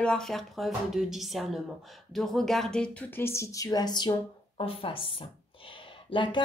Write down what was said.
Faire preuve de discernement, de regarder toutes les situations en face. La